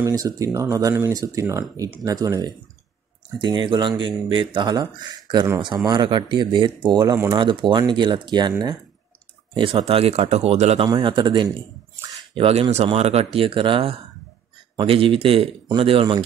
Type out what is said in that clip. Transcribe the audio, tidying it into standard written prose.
මිනිසුත් ඉන්නවා, නොදන්න මිනිසුත් ඉන්නවා, නැතුව නෙවෙයි. ඉතින් ඒගොල්ලන්ගෙන් බේත් අහලා කරනවා. සමහර කට්ටිය බේත් පොවලා මොනවාද පොවන්නේ කියලාත් කියන්නේ. ඒ සතාගේ කට හොදලා තමයි අතට දෙන්නේ. ඒ වගේම සමහර කට්ටිය කරා මගේ ජීවිතේ මොන දේවල් මං.